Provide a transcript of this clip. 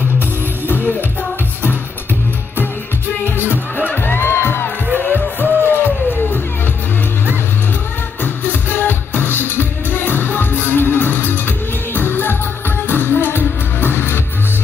Yeah.